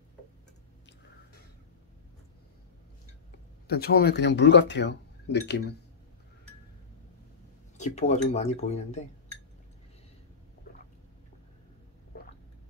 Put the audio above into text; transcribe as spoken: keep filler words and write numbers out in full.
일단 처음에 그냥 물 같아요. 느낌은. 기포가 좀 많이 보이는데.